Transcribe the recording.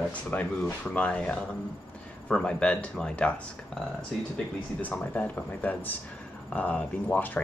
That I moved from my bed to my desk. So you typically see this on my bed, but my bed's being washed right.